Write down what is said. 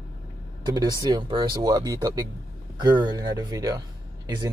To be the same person who beat up the girl in the video is in.